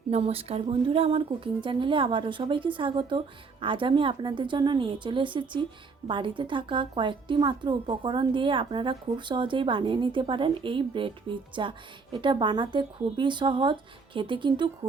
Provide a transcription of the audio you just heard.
নমস্কার বন্ধুরা, আমার কুকিং চ্যানেলে আবারও সবাইকে স্বাগত। আজ আমি আপনাদের জন্য নিয়ে চলে এসেছি বাড়িতে থাকা কয়েকটি মাত্র উপকরণ দিয়ে আপনারা খুব সহজেই বানিয়ে নিতে পারেন এই ব্রেড পিৎজা। এটা বানাতে খুবই সহজ, খেতে কিন্তু খুব।